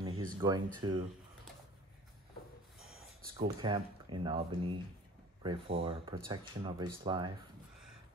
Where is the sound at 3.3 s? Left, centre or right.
Centre.